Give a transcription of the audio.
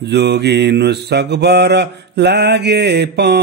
जोगिनु सकभर लागे।